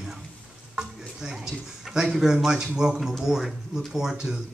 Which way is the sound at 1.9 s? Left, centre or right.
Centre.